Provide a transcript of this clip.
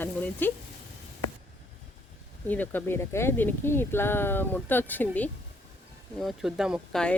దాని గురించి. ఇది ఒక బీరకాయ, దీనికి ఇట్లా ముడత వచ్చింది. చూద్దాం ఒక కాయ.